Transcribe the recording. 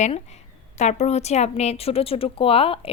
তারপর হচ্ছে আপনি ছোট ছোট কোয়া।